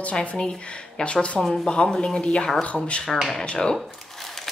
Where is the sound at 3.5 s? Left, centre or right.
Centre.